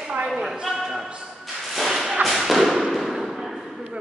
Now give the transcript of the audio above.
Five 8. Jobs.